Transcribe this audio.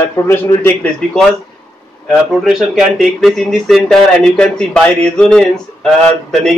Protonation will take place, because protonation can take place in the center, and you can see by resonance the